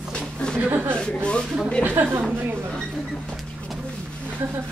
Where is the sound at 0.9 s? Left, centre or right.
Centre.